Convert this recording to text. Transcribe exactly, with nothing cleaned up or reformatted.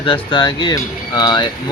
ದಸ್ತಾಗಿ.